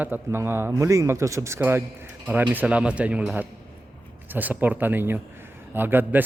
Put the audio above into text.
At mga muling magsusubscribe. Maraming salamat sa inyong lahat sa suporta ninyo. God bless.